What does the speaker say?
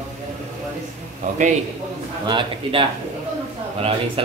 Okay, mga kakida, maraming salamat.